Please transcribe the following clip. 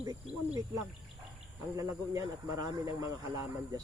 One week lang. Ang lalago niyan at marami ng mga halaman dyan.